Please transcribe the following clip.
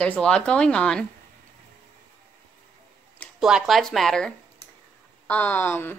There's a lot going on. Black Lives Matter.